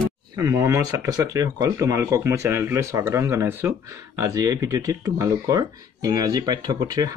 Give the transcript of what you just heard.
মৰমৰ ছাত্ৰ ছাত্ৰীসকল, তোমালোকক মোৰ চেনেলটোলৈ স্বাগতম জনাইছোঁ। আজি এই ভিডিঅ'টিত তোমালোকৰ ইংৰাজী পাঠ্যপুথিৰ।